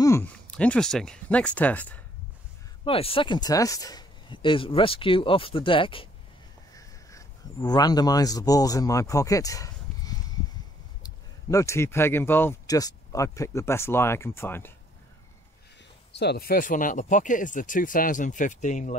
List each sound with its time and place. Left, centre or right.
0.0 s speech: centre
2.8 s speech: left
11.5 s speech: centre
16.2 s speech: left